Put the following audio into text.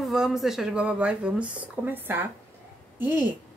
Vamos deixar de blá blá blá e vamos começar. E